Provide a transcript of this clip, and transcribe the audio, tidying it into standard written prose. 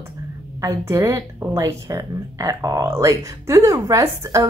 I didn't like him at all. Like, through the rest of